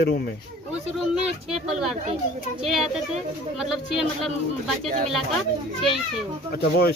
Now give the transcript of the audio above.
Room में? उस room में 6 परिवार थे, 6 आते थे, मतलब 6 मतलब बच्चे से मिलाकर 6 ही थे वो। अच्छा, वो।